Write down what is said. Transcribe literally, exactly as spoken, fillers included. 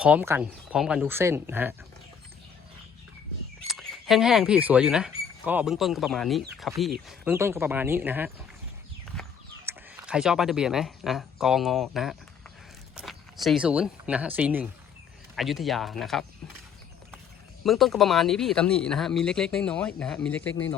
พร้อมกันพร้อมกันทุกเส้นนะฮะ แห้งๆพี่สวยอยู่นะ ก็เบื้องต้นก็ประมาณนี้ครับพี่เบื้องต้นก็ประมาณนี้นะฮะ ใครชอบป้ายทะเบียนไหมนะกงนะฮะ สี่สิบนะฮะสี่สิบเอ็ด อยุธยานะครับ เบื้องต้นก็ประมาณนี้พี่ตำหนินะฮะมีเล็กๆน้อยๆนะฮะมีเล็กๆน้อยๆ